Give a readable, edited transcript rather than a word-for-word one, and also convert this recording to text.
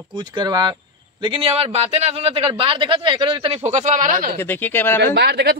कुछ करवा, लेकिन ये हमार बातें ना सुनत। एकर बाहर देखत में एकर तनी फोकस मारा ना। देखिए, देखिए कैमरा में। बाहर देखत।